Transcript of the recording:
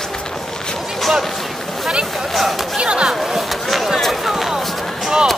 다리 일어나.